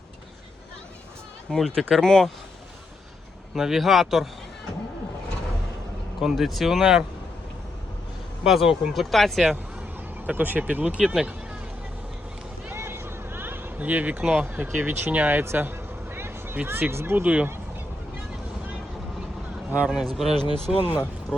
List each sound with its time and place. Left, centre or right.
1.5 s speech: centre
3.5 s speech: centre
6.1 s speech: centre
8.4 s speech: centre
10.2 s speech: right
11.0 s speech: centre
12.7 s a sound: right
14.4 s speech: right
15.4 s a sound: right
16.6 s speech: right
17.2 s speech: right
19.7 s a man's voice: centre
20.1 s speech: centre